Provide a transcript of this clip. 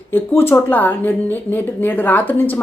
ఎక్కువ చోట్ల నేడు రాత్రి నుంచి.